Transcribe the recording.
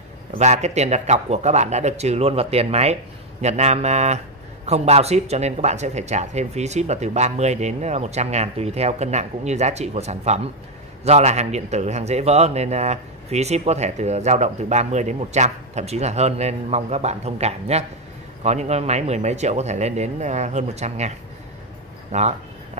Và cái tiền đặt cọc của các bạn đã được trừ luôn vào tiền máy. Nhật Nam không bao ship cho nên các bạn sẽ phải trả thêm phí ship là từ 30 đến 100 ngàn tùy theo cân nặng cũng như giá trị của sản phẩm. Do là hàng điện tử, hàng dễ vỡ nên phí ship có thể dao động từ 30 đến 100, thậm chí là hơn, nên mong các bạn thông cảm nhé. Có những cái máy mười mấy triệu có thể lên đến hơn 100 ngàn. Đó.